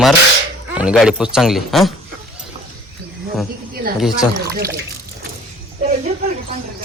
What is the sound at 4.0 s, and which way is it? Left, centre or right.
Speech, centre.